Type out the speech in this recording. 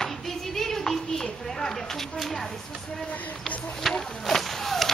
Il desiderio di Pietro era di accompagnare sua sorella per scuola.